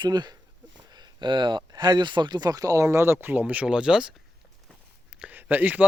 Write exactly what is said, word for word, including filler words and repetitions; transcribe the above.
E, her yıl farklı farklı alanlarda kullanmış olacağız. Ve ilkbahar.